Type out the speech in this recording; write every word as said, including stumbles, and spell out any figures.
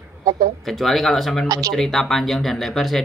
Oke. Kecuali kalau sampean mau Oke. cerita panjang dan lebar, saya.